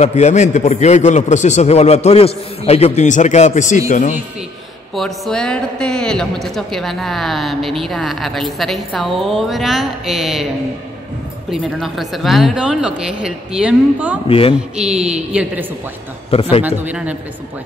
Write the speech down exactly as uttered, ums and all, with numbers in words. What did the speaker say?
Rápidamente, porque hoy con los procesos devaluatorios sí. hay que optimizar cada pesito, ¿no? sí, Sí, sí. Por suerte, los muchachos que van a venir a, a realizar esta obra, eh, primero nos reservaron mm. lo que es el tiempo. Bien. Y, y el presupuesto. Perfecto. Nos mantuvieron el presupuesto.